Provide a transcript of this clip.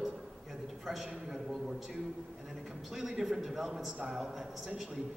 You had the Depression, you had World War II, and then a completely different development style that essentially